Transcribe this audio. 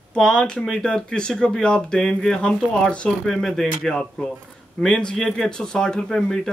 5 metre किसी को भी आप देंगे, हम तो 800 रुपये में देंगे आपको। मीन्स ये कि 160 रुपये मीटर।